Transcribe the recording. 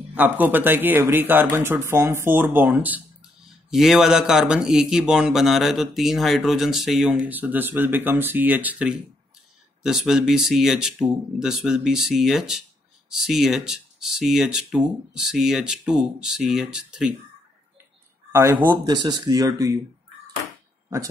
आपको पता है कि every carbon should form 4 bonds. ये वाला कार्बन एक ही बॉन्ड बना रहा है तो 3 हाइड्रोजन चाहिए होंगे। So this will become CH3, this will be CH2, this will be CH, CH, CH2, CH2, CH3। I hope this is clear to you. अच्छा।